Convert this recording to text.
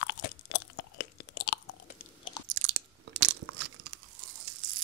(no speech)